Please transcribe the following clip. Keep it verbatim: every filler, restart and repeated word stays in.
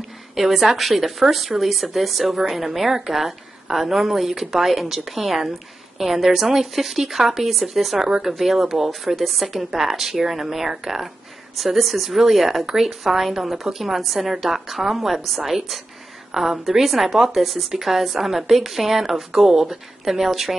It was actually the first release of this over in America. Uh, normally you could buy it in Japan, and there's only fifty copies of this artwork available for this second batch here in America. So this is really a, a great find on the Pokemon Center dot com website. Um, the reason I bought this is because I'm a big fan of Gold, the male trans.